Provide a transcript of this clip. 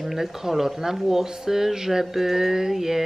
Ciemny kolor na włosy, żeby je